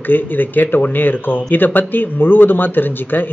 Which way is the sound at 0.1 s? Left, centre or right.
Left.